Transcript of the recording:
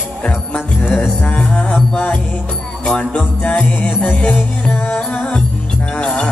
กลับมาเถิดสามไว้ก่อนดวงใจจะเสียน้ำตา